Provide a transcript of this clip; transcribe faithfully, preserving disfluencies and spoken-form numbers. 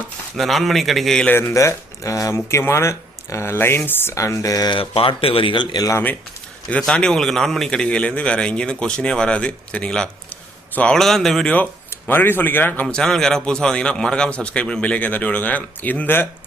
இந்த நான்மணி கடிகையில் இருந்த அஹ், முக்கியமான லைன்ஸ் அண்டு பாட்டு வரிகள் எல்லாமே. இதை தாண்டி உங்களுக்கு நான்மணி கடிகையிலேருந்து வேறு எங்கேருந்து கொஷினே வராது, சரிங்களா? ஸோ அவ்வளோதான் இந்த வீடியோ. மறுபடியும் சொல்லிக்கிறேன், நம்ம சேனலுக்கு யாராவது புதுசாக வந்தீங்கன்னா மறக்காம சப்ஸ்கிரைப் பண்ணி பெல் ஐக்கன் தட்டி விடுங்க. இந்த.